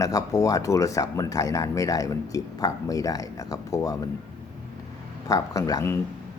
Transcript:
นะครับ เพราะว่าโทรศัพท์มันถ่ายนานไม่ได้ มันเก็บภาพไม่ได้นะครับ เพราะว่ามัน ภาพข้างหลัง